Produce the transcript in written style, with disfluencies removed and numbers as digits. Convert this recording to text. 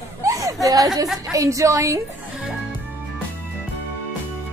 They are just enjoying.